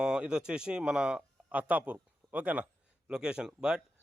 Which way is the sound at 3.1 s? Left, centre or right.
Centre.